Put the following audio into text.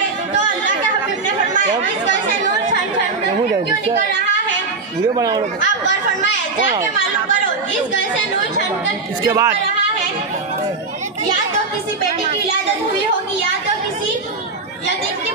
तो अल्लाह के हबीब ने फरमाया, इस घर से नूर छन छन कर क्यों निकल रहा है? वीडियो बनाओ। आप गौर फरमाए, जाके मालूम करो इस घर से नूर छन कर इसके बाद रहा है। या तो किसी बेटी की इलादत हुई होगी या तो किसी यतीम की।